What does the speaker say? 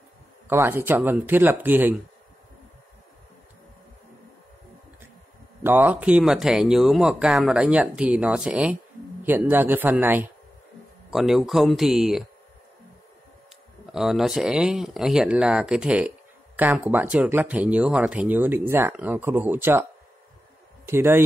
Các bạn sẽ chọn phần thiết lập ghi hình. Đó, khi mà thẻ nhớ mà cam nó đã nhận thì nó sẽ hiện ra cái phần này. Còn nếu không thì nó sẽ hiện là cái thẻ cam của bạn chưa được lắp thẻ nhớ hoặc là thẻ nhớ định dạng không được hỗ trợ. Thì đây.